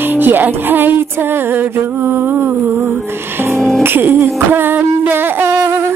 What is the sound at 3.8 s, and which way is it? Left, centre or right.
Music, right.